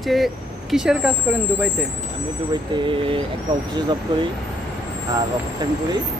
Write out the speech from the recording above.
যে কিসের কাজ করেন দুবাইতে? আমি দুবাইতে একটা অফিসে জব করি আর ওভার টাইম করি।